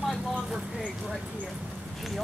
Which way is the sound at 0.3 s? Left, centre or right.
Centre.